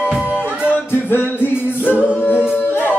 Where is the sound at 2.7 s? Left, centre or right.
Left.